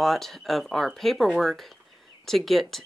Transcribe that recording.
Lot of our paperwork to get